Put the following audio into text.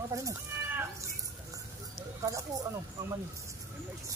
Akala ko ano, ang mani.